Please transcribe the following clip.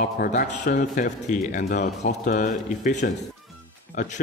Production safety and cost efficiency.